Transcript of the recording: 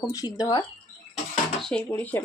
সিদ্ধ হয় সেই পরিষেবা।